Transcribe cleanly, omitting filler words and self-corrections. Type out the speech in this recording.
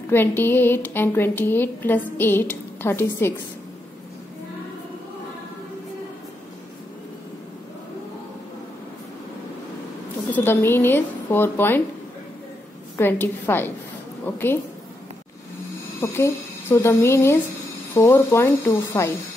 28 and 28 plus 8, 36. Okay, so the mean is 4.25. Okay, so the mean is 4.25.